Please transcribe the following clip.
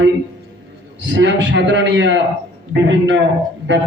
সিয়াম সাধনা নিয়ে বিভিন্ন।